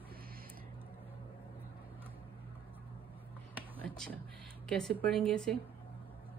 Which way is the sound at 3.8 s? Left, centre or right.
Centre.